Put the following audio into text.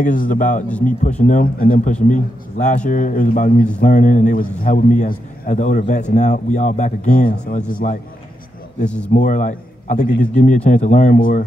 It's just about just me pushing them and them pushing me. Last year, it was about me just learning, and they was just helping me as the older vets, and now we all back again. So it's just like, this is more like, I think it just gives me a chance to learn more.